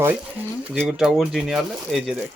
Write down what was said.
হয় যেগুলো অরিজিনাল। এই যে দেখেন।